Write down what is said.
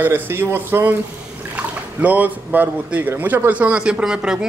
Agresivos son los barbutigres. Muchas personas siempre me preguntan.